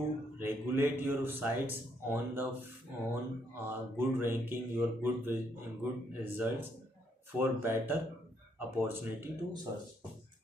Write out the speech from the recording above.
Regulate your sites on good ranking, your good results for better opportunity to search.